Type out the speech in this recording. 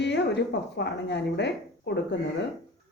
ഒരു പഫാണ് ഞാനിവിടെ കൊടുക്കുന്നത്.